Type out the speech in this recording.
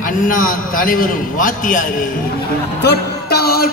அண்ணா தலைவர் வாத்தியாரு. தொட்டால்.